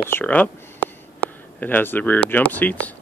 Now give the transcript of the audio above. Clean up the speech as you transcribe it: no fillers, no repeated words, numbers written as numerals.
Bolster up. It has the rear jump seats.